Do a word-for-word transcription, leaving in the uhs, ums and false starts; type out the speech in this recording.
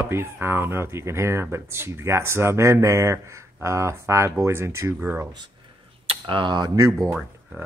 Puppies. I don't know if you can hear them, but she's got some in there. Uh, five boys and two girls. Uh, newborn.